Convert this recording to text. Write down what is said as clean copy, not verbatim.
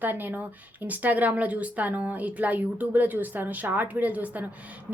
నేను ఇన్స్టాగ్రామ్లో చూస్తాను, ఇట్లా యూట్యూబ్లో చూస్తాను, షార్ట్ వీడియోలు చూస్తాను.